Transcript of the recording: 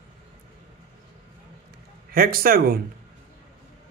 Hexagon.